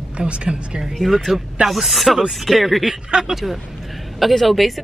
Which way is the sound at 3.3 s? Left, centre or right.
Centre.